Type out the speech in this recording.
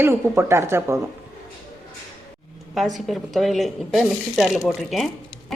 உப்பு போட்டு அரைச்சா போதும். பாசிப்பருப்பு துவையல் இப்போ மிக்சி ஜாரில் போட்டிருக்கேன்.